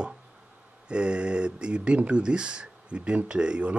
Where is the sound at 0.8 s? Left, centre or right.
Right.